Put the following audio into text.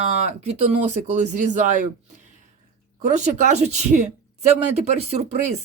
Квітоноси, коли зрізаю. Коротше кажучи, це в мене тепер сюрприз.